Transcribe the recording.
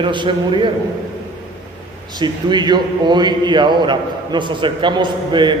Pero se murieron. Si tú y yo hoy y ahora nos acercamos de